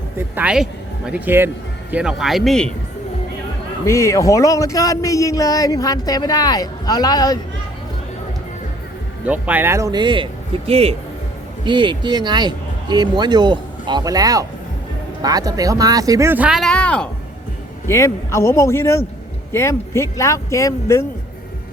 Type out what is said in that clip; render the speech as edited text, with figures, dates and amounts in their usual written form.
ติดไตมาที่เคนเคนออกขวาให้มี่ มี่โอ้โหโล่งเหลือเกินมี่ยิงเลยพี่พันธ์เตะไม่ได้ เอาละเอา ยกไปแล้วตรงนี้ที่กี้ กี้กี้ยังไง กี้หมวนอยู่ออกไปแล้ว บาสจะเตะเข้ามา4 วิสุดท้ายแล้ว เกมเอาหัวมงทีนึง เกมพลิกแล้วเกมดึง